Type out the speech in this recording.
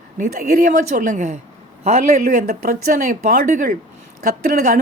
நீ தைரியமாக சொல்லுங்க. ஹல்லேலூயா. இந்த பிரச்சனை பாடுகள் கர்த்தர் எனக்கு.